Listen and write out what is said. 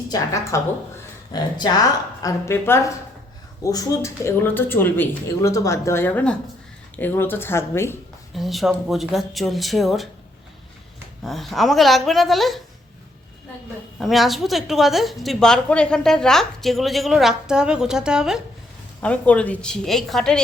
চাটা খাবো, চা আর পেপার, ওষুধ এগুলো তো চলবেই, এগুলো তো বাদ দেওয়া যাবে না, এগুলো তো থাকবেই। সব গোছগাছ চলছে ওর। আমাকে লাগবে না তাহলে? আমি আসবো তো একটু বাদে। তুই বার করে এখানটায় রাখ, যেগুলো যেগুলো রাখতে হবে গোছাতে হবে আমি করে দিচ্ছি। এই খাটের।